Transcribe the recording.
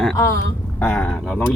เราต้อง